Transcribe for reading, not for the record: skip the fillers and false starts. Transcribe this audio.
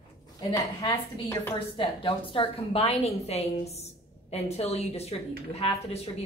And that has to be your first step. Don't start combining things until you distribute. You have to distribute.